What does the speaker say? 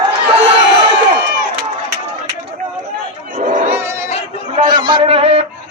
ধন্যবাদ সবাইকে। বিসমিল্লাহির রহমানির রহিম।